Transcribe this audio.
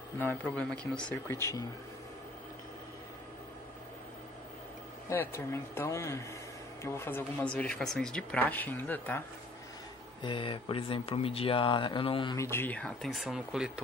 Não é problema aqui no circuitinho. É, turma, então eu vou fazer algumas verificações de praxe ainda, tá? Por exemplo, eu não medi a tensão no coletor.